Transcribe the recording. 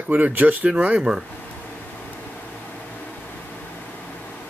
With a Justin Reimer.